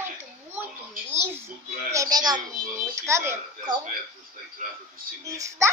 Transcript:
Muito, muito liso, e aí pega muito cabelo, como isso daqui.